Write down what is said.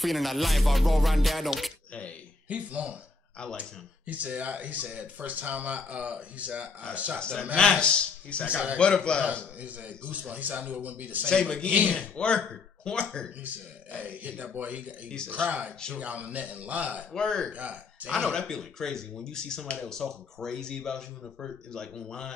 Feeling alive, I roll round there, I don't. Hey, He flowing. I like him. He said first time I shot the mash. He said I got butterflies. He said goosebumps. He said I knew it wouldn't be the same again. Word. He said, hey, hit that boy. He cried. He got on the net and lied. Word. God damn. I know that feeling crazy when you see somebody that was talking crazy about you in the first, like online.